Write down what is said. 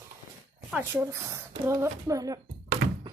Açıyoruz. Burada böyle.